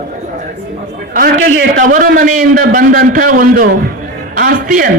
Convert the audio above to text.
ಆಕೆಗೆ ತವರು ಮನೆಯಿಂದ ಬಂದಂಥ ಒಂದು ಆಸ್ತಿಯನ್ನು.